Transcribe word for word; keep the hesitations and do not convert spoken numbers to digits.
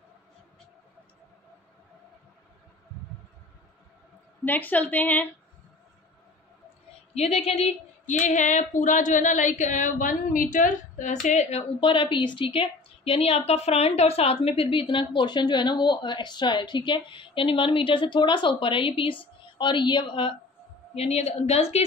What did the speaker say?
Next चलते हैं, ये देखें जी, ये है पूरा जो है ना like one metre से ऊपर है पीस, ठीक है, यानी आपका फ्रंट और साथ में फिर भी इतना पोर्शन जो है ना वो एक्स्ट्रा है, ठीक है, यानी वन मीटर से थोड़ा सा ऊपर है ये पीस। और ये यानी गज के।